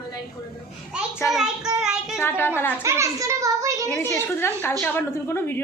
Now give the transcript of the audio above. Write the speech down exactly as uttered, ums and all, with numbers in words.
চলো। লাইক করো, লাইক করো, লাইক করো। টাটা, তাহলে আজকে টাটা, আজকে বাবু এখানে শেষ করে দিলাম, কালকে আবার নতুন কোনো ভিডিও।